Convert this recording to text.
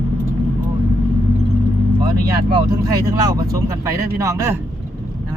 โอ้ย ขออนุญาตเว้าทั้งไทยทั้งลาวผสมกันไปเด้อพี่น้องเด้อนะ